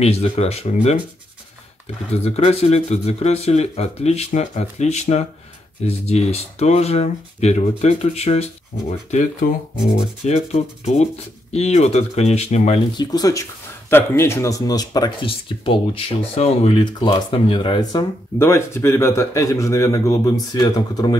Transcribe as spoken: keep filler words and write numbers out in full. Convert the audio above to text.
Меч закрашиваем, да? Так, это закрасили, тут закрасили. Отлично, отлично. Здесь тоже. Теперь вот эту часть, вот эту, вот эту, тут. И вот этот конечный маленький кусочек. Так, меч у нас, у нас практически получился. Он выглядит классно, мне нравится. Давайте теперь, ребята, этим же, наверное, голубым цветом, который мы